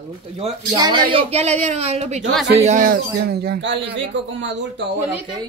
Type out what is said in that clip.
Adulto. Yo, y ahora yo, Ya le dieron a los bichos. Sí, ya tienen, ya. Califico como adulto ahora, ¿ok?